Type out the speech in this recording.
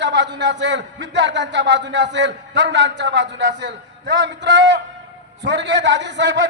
बाजूने असेल, विद्यार्थ्यांच्या बाजूने असेल, तरुणांच्या बाजूने असेल. तेव्हा मित्र, स्वर्गीय दाजी साहेबांनी.